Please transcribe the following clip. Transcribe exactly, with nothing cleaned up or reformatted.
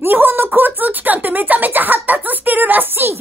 日本の交通機関ってめちゃめちゃ発達してるらしいよ。